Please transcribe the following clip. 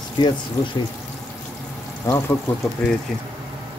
Speț, vâșii. Am făcut-o, prieteni.